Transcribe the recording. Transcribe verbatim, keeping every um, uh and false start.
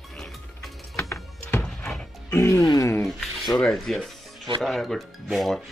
So guys, yes, छोटा है but बहुत।